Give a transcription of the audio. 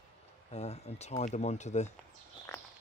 and tied them onto the